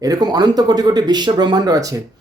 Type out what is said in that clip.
এরকম অনন্ত কোটি কোটি বিশ্ব ব্রহ্মাণ্ড আছে।